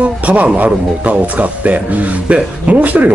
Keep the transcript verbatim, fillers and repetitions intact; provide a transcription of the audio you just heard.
パワーのあるモーターを使って、でもう一人の。